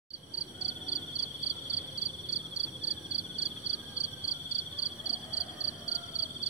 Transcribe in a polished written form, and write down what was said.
(no speech)